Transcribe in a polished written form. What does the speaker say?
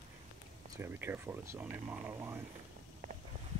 So you gotta be careful of the zoning monoline.